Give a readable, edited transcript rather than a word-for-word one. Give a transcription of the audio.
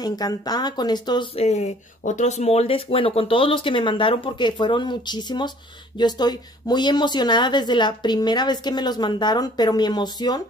Encantada con estos otros moldes, bueno, con todos los que me mandaron porque fueron muchísimos. Yo estoy muy emocionada desde la primera vez que me los mandaron, pero mi emoción